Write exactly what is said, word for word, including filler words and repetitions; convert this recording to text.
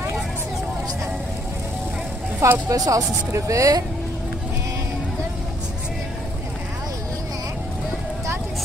Vocês vão gostar. Fala pro pessoal se inscrever. É, todo mundo se inscreva no canal aí, né? Toque o